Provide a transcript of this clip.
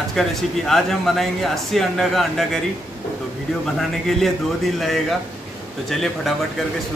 आज का रेसिपी आज हम बनाएंगे 80 अंडा का अंडा करी। तो वीडियो बनाने के लिए 2 दिन लगेगा, तो चलिए फटाफट करके।